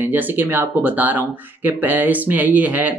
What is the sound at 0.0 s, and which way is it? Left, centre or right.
Speech, right.